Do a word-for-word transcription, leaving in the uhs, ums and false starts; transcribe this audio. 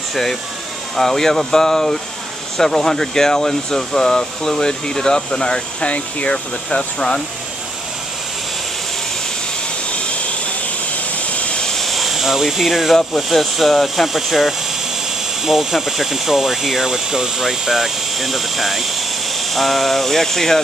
Shape. Uh, we have about several hundred gallons of uh, fluid heated up in our tank here for the test run. Uh, we've heated it up with this uh, temperature, mold temperature controller here, which goes right back into the tank. Uh, we actually have